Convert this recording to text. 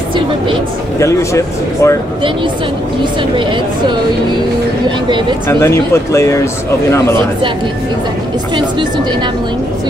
Silver plate. Guilloche it, or then you sunray it, so you engrave it. And then you put layers of enamel on it. Exactly. It's translucent enameling, so